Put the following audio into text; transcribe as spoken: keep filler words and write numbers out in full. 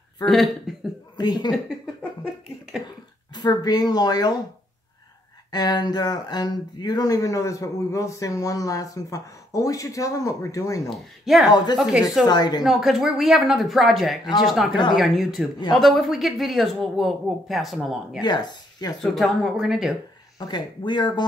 For being for being loyal. And uh, and you don't even know this, but we will sing one last and final. Oh, we should tell them what we're doing, though. Yeah. okay, Oh, this is exciting. So, no, because we we have another project. It's just not going to be on YouTube. Yeah. Although if we get videos, we'll we'll we'll pass them along. Yeah. Yes. Yes. So tell them what we're going to do. Okay, we are going.